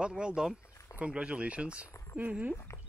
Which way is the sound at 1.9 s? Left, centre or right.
Left.